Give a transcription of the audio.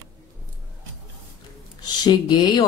Cheguei,